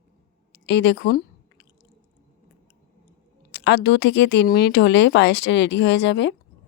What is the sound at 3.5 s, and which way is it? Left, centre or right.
Speech, left.